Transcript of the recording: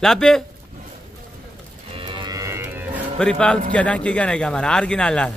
Labi Pribaltikadan kelgan ekan mana originallar.